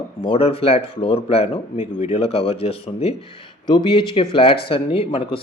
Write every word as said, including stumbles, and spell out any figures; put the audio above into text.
Model flat floor plan మీకు వీడియోలో cover చేస్తుంది. Two BHK flats అన్నీ మనకు.